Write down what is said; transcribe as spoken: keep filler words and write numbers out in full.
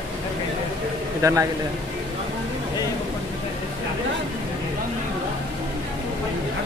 इधर ना के लिए।